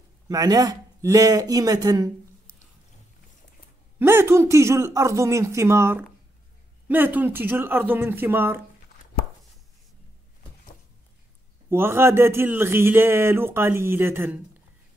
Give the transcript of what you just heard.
معناه لائمة. ما تنتج الأرض من ثمار، ما تنتج الأرض من ثمار. وغدت الغلال قليلة.